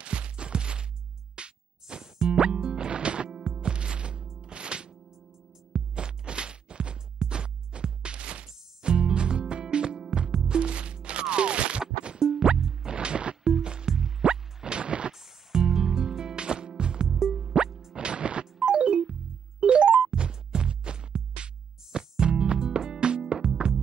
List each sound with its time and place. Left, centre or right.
0.0 s music: right
3.3 s music: centre
12.5 s music: centre
12.9 s music: right
15.1 s music: centre
16.3 s music: right
17.1 s music: centre
17.9 s music: right
18.4 s a sound: right
19.6 s music: right
23.5 s music: centre